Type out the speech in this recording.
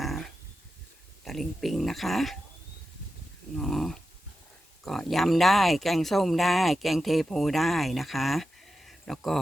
ตะลิงปิงนะคะ เนาะ ก็ยำได้แกงส้มได้ แกงเทโพได้นะคะ แล้วก็